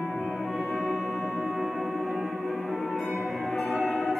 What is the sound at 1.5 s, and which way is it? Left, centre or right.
Music, left.